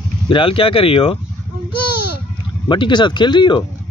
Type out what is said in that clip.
मिराल क्या कर रही हो? मट्टी के साथ खेल रही हो?